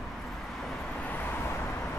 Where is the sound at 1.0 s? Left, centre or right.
Left.